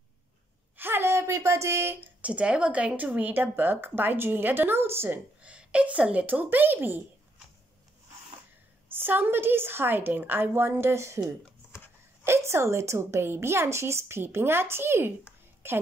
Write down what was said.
Hello everybody! Today we're going to read a book by Julia Donaldson. It's a Little Baby. Somebody's hiding, I wonder who. It's a little baby and she's peeping at you. Can